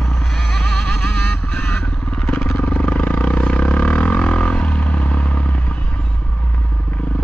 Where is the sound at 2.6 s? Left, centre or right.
Left.